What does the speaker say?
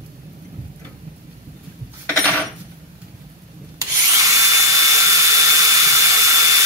(no speech)